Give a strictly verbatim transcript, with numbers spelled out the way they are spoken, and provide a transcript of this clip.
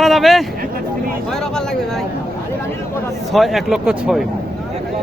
যাবে ছয়, এক লক্ষ ছয়।